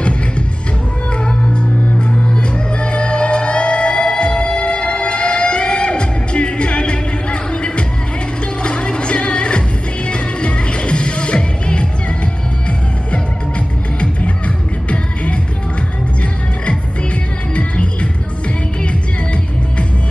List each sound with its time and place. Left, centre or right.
1.2 s music: left